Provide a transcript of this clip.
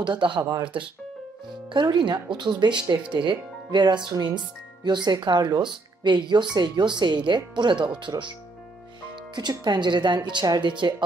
Oda daha vardır. Carolina 35 defteri Vera Sunins, Jose Carlos ve Jose Jose ile burada oturur. Küçük pencereden içerideki